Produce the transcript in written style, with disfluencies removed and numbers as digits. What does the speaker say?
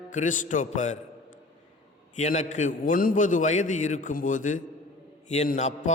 Christopher. எனக்கு 9 வயது இருக்கும்போது என் அப்பா.